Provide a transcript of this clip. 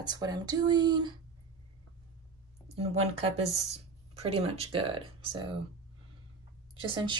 That's what I'm doing. And 1 cup is pretty much good. So just ensure.